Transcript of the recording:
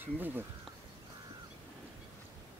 ཞིམ་པོ་འདུག།